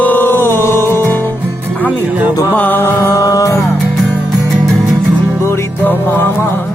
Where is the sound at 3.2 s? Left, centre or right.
Left.